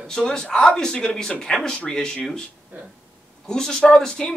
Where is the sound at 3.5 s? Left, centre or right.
Centre.